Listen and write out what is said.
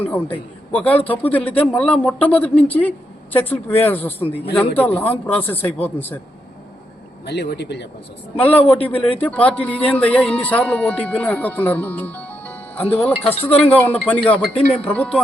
ఉంటాయి. ఒకవేళ తప్పు తెలితే మళ్ళా మొట్టమొదటి నుంచి చెక్ స్లిప్ వేయాల్సి వస్తుంది. ఇదంతా లాంగ్ ప్రాసెస్ అయిపోతుంది సార్. మళ్ళీ ఓటీపీలు చెప్పాల్సి వస్తుంది. మళ్ళా ఓటీపీలు అయితే పార్టీలు ఇదేందయ్యా ఇన్నిసార్లు ఓటీపీలు అడుగుతున్నారు మమ్మల్ని. అందువల్ల కష్టతరంగా ఉన్న పని కాబట్టి మేము ప్రభుత్వం.